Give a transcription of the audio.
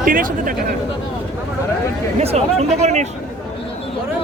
টিনের সাথে টাকা, হ্যাঁ। নিস, সুন্দর করে নিস।